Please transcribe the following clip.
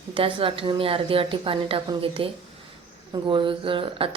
त्याच वाटीने मी अर्धी वाटी पाणी टाकून घेते. गोळ आता.